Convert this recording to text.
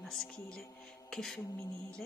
Maschile che femminile.